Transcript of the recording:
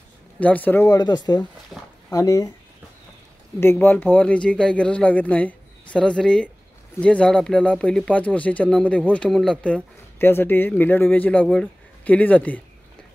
झाड सरळ वाढत असतं आणि देखभाल फवारणीची काही गरज लागत नाही. सरासरी जे झाड आपल्याला पहिली 5 वर्षे चन्नामध्ये होस्ट म्हणून लागतं, त्यासाठी मिल्या डुब्याची लागवड केली जाते.